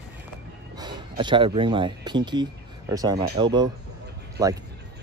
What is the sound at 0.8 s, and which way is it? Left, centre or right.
Speech, centre.